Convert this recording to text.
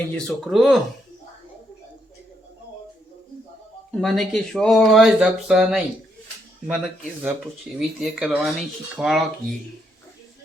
ગયું છોકરું. મને કે શોય જપશે નહીં, મને કે જપ એવી તે કરવાની શીખવાડો કી.